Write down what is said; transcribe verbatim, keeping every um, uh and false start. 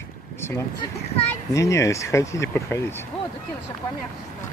Сюда. Не-не, если хотите, проходите. Воду кину, чтобы помягче стало.